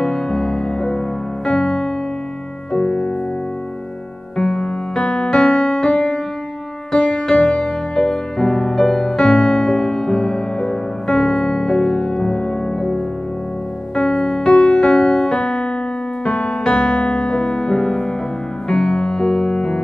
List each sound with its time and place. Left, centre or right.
0.0 s music: left
4.4 s music: left